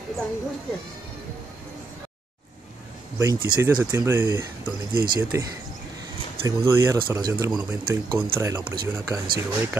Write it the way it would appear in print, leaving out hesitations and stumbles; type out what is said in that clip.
26 de septiembre de 2017, segundo día de restauración del monumento en contra de la opresión acá en Siloé.